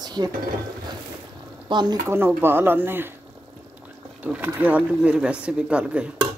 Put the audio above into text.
ये पानी को ना उबाल आने हैं, तो क्योंकि आलू मेरे वैसे भी गल गए।